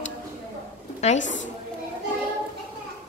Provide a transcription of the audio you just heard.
Ice.